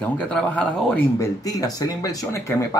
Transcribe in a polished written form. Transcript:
Tengo que trabajar ahora, invertir, hacer inversiones que me paguen.